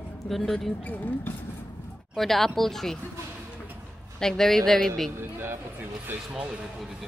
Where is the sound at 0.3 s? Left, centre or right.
Centre.